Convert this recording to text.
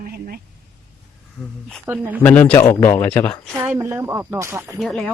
เห็นไหม ต้นนั้น มันเริ่มจะออกดอกแล้วใช่ปะ ใช่ มันเริ่มออกดอกละเยอะแล้ว